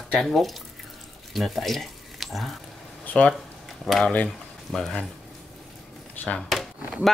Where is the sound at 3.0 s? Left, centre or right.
Left.